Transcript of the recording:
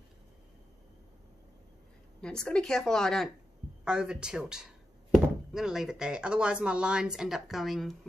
Now, just got to be careful I don't over tilt. I'm going to leave it there. Otherwise my lines end up going,